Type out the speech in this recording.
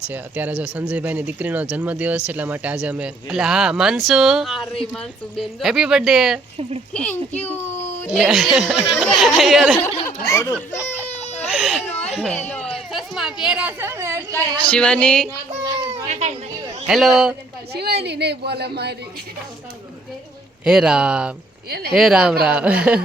છે. અત્યારે જો સંજયભાઈની દીકરીનો જન્મદિવસ છે, એટલા માટે આજે અમે, એટલે હા, માનસુ, happy birthday. Thank you. ચશ્મા પહેરા છે ને એટલે. શિવાની, હેલો. શિવાની નહીં બોલે મારી. હે રામ, હે રામ રામ.